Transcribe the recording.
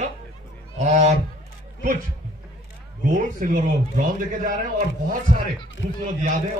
और कुछ gold, silver और ब्रॉन्ज लेके जा रहे हैं और बहुत सारे खूबसूरत यादें।